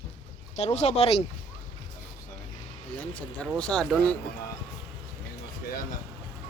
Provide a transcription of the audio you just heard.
Santa Rosa ba rin? Ayan, Santa Rosa. Doon. Mga mas kaya na.